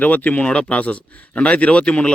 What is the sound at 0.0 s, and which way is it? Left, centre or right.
Speech, left.